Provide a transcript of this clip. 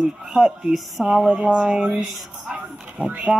Cut these solid lines like that.